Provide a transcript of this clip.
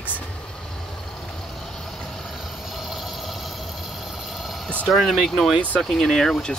It's starting to make noise, sucking in air, which is